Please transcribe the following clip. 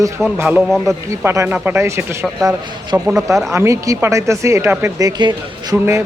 Use phone ভালো মন্দ কি পাঠায় না পাঠায় সেটা তার সম্পূর্ণ তার। আমি কি পাঠাইতেছি এটা আপনি দেখে শুনে।